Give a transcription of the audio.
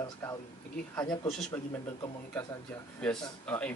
Sekali. Jadi hanya khusus bagi member komunitas saja. Yes.